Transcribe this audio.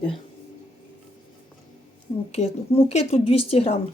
Муки тут 200 грам.